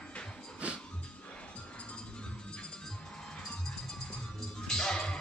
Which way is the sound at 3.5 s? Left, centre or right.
Centre.